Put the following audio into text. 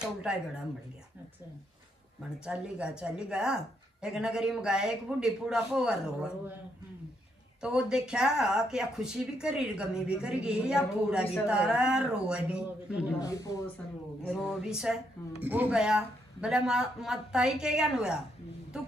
तो उल्टा ही घड़ा में बड़ गया। अच्छा। बण चाली गया, चाली गया, एक नगरी में गया, एक बूढ़ी पूड़ा पोवै रोवै। तो वो देख्या कि या खुशी भी करी, गमी भी कर गई, या पूड़ा भी तारै, रोवै भी। रो भी सै। वो गया, बोले, "माँ ताई, के ज्ञान होया? तू